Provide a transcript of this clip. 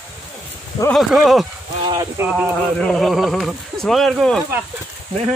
Oh, Ko. Aduh. Semangat, Ko. Apa?